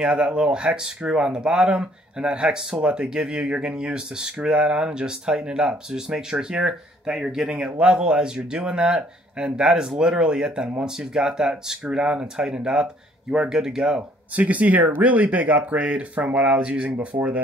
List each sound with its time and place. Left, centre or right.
0.0 s speech: right
7.5 s speech: right
14.3 s speech: right